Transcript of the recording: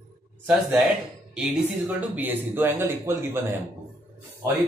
Such that ADC is equal to BAC, दो angle equal given है हमको, और ये।